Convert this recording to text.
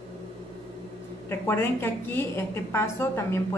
Recuerden que aquí este paso también puede